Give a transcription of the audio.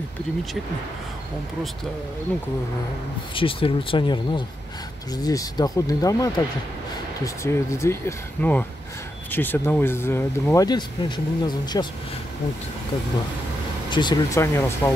Примечательный, он просто, ну, в честь революционера назван. Потому что здесь доходные дома также, то есть, ну, в честь одного из домовладельцев раньше был назван, сейчас вот как бы в честь революционера, слава.